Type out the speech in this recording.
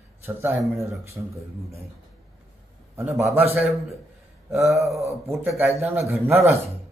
છતાં એમણે રક્ષણ કર્યું નહીં. અને બાબા સાહેબ પોતે કાયદાના ઘડનારા છે.